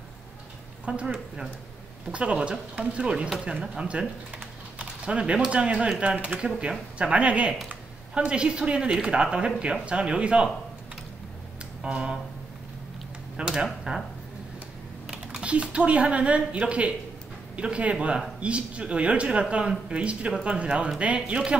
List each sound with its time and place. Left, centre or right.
0.8 s speech: right
2.1 s speech: right
4.7 s a sound: right
5.5 s speech: right
11.8 s speech: centre
13.4 s speech: right
15.0 s speech: right